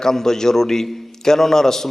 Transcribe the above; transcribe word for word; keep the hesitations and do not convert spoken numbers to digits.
একান্ত জরুরি। কেননা রাসূল।